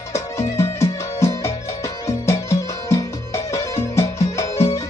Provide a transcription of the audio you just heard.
(no speech)